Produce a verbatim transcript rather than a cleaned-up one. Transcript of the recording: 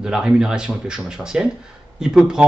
De la rémunération avec le chômage partiel. Il peut prendre